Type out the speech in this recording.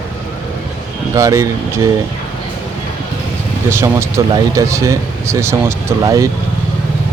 গাড়ির যে সমস্ত লাইট আছে সে সমস্ত লাইট।